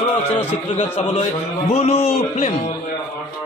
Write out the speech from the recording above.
ওচৰৰ চিত্ৰগৃহত চাবলৈ blue film.